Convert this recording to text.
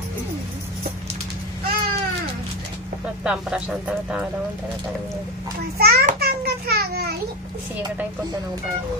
మొత్తం ప్రశాంతంగా తాగదామంటేనే టైం లేదు. ప్రశాంతంగా తాగాలి. చీకటి అయిపోద్ది నాకు భయం.